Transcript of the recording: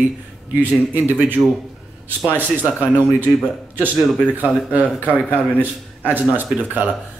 Using individual spices like I normally do, but just a little bit of curry powder in this adds a nice bit of colour.